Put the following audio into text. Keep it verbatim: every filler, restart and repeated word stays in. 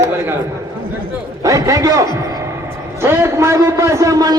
Thank you. Sheikh Mahabub Basha.